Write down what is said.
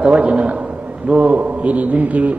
وجې نه دو هېرېدونکي وي.